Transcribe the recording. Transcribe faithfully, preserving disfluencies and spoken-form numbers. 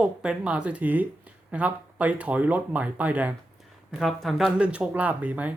คเป็นมหาเศรษฐีนะครับ ไปถอยรถใหม่ป้ายแดง นะครับ ทางด้านเรื่องโชคลาภมีไหม